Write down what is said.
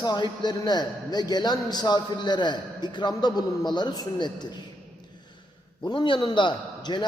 Sahiplerine ve gelen misafirlere ikramda bulunmaları sünnettir. Bunun yanında.